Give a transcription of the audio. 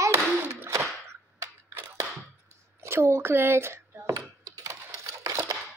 Chocolate.